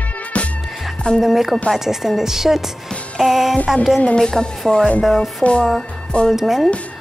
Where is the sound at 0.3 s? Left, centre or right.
Left.